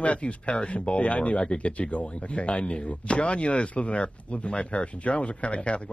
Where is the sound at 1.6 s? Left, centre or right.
Left.